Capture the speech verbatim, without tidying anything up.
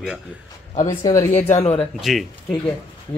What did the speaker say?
अब इसके अंदर ये जानवर है। जी। ठीक है।